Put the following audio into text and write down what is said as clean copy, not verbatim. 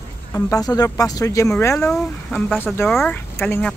Ambassador Pastor J. Morello, Ambassador Kalingap.